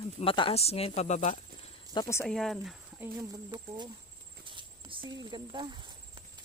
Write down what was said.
Mataas ngayon pababa. Tapos ayan, ayan yung bundok ko. See, ganda.